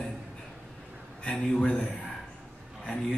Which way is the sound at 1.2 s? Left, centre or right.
Centre.